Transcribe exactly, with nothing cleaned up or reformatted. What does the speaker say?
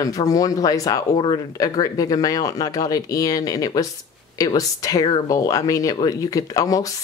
From one place I ordered a great big amount and I got it in, and it was it was terrible. I mean, it was, you could almost